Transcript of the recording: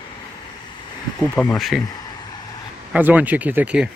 Купа машин. Газончики такі.